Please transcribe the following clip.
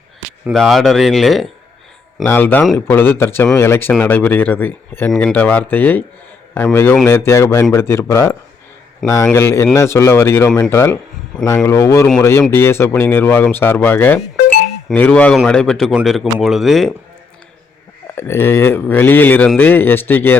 இந்த ஆர்டரிலே நாள்தான் இப்பொழுது தற்சமயம் எலெக்ஷன் நடைபெறுகிறது என்கின்ற வார்த்தையை மிகவும் நேர்த்தியாக பயன்படுத்தியிருக்கிறார். நாங்கள் என்ன சொல்ல வருகிறோம் என்றால், நாங்கள் ஒவ்வொரு முறையும் டிஎஸ்எஃப் நிர்வாகம் சார்பாக நிர்வாகம் நடைபெற்று கொண்டிருக்கும் பொழுது வெளியிலிருந்து எஸ்டிகே.